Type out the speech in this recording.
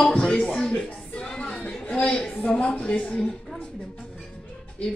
Précis. Oui, vraiment précis. Et